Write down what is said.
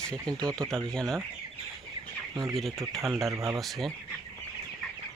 কিন্তু অতটা ভিজে না, মুরগির একটু ঠান্ডার ভাব আছে।